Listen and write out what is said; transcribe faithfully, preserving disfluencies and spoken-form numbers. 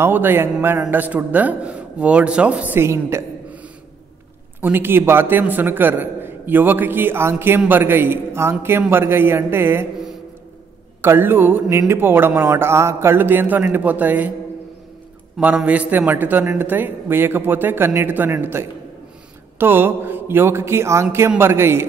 Now the young man understood the words of saint. उनकी बातें सुनकर युवक की आंखें भर गई. ఆంఖేం భర్ గయి అంటే కళ్ళు నిండిపోవడం అనమాట. ఆ కళ్ళు దేంతో నిండిపోతాయి? మనం వేస్తే మట్టితో నిండుతాయి, వేయకపోతే కన్నీటితో నిండుతాయి. तो युवक की आंखें भर गई.